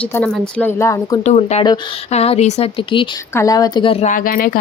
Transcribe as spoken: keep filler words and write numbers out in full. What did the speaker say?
తన మనసులో ఇలా అనుకుంటూ ఉంటాడు. ఆ రిసార్ట్కి కళావతి గారు రాగానే.